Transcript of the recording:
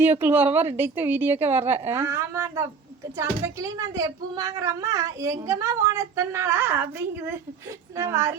வீடியோக்குள் வரவா ரெண்டைக்கு தான் வீடியோக்கே வர்றேன். ஆமா, அந்த சந்தைக்குலேயும் அந்த எப்பவுமாங்கிற அம்மா எங்கம்மா போன எத்தனை நாளா அப்படிங்குது. நான் வரல.